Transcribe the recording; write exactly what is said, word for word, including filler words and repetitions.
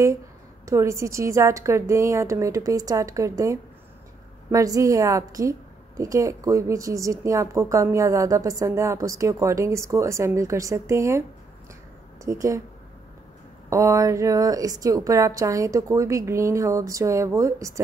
थोड़ी सी चीज़ ऐड कर दें या tomato paste add कर दें, मर्ज़ी है आपकी, ठीक है। कोई भी चीज़ जितनी आपको कम या ज़्यादा पसंद है आप उसके अकॉर्डिंग इसको असेंबल कर सकते हैं, ठीक है। और इसके ऊपर आप चाहें तो कोई भी ग्रीन हर्ब्स जो है वो इस तरह।